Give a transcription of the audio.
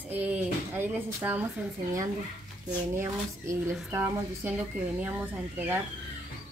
Ahí les estábamos enseñando que veníamos y les estábamos diciendo que veníamos a entregar.